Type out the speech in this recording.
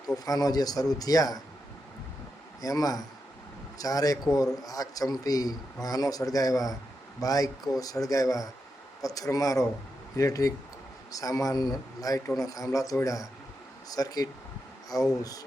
તોફાનો જે શરૂ થયા એમાં ચારેકોર આગ ચંપી, વાહનો સળગાવ્યા, બાઇકો સળગાવ્યા, પથ્થરમારો, ઇલેક્ટ્રિક સામાન, લાઇટોના થાંભલા તોડ્યા, સર્કિટ હાઉસ.